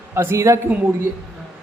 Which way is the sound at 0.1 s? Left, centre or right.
Right.